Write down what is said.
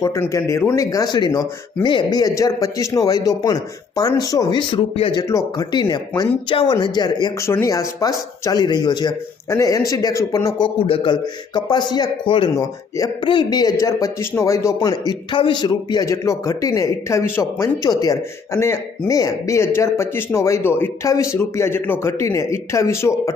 Cotton candy રૂની ગાંસડીનો મે 2025નો વાયદો પણ 520 રૂપિયા જેટલો ઘટીને 55,100ની આસપાસ ચાલી રહ્યો છે. અને એનસીડેક્સ ઉપરનો કોકુડકલ કપાસિયા ખોળનો એપ્રિલ 2025નો વાયદો પણ 28 રૂપિયા જેટલો ઘટીને 2875 અને મે 2025નો વાયદો 28 રૂપિયા જેટલો ઘટીને 2800.